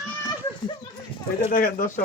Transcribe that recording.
এই যে দেখেন দর্শক।